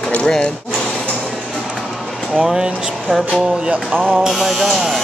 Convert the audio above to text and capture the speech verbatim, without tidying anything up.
Got a red, orange, purple, yeah. Oh my god.